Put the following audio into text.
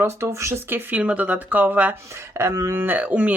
Prostu wszystkie filmy dodatkowe.